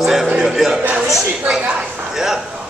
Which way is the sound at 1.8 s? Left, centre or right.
Centre.